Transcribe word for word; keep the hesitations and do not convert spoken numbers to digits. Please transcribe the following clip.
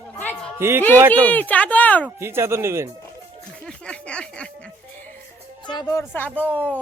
কি কয় তো? চাদর। কি চাদর নেবেন? চাদর, চাদর।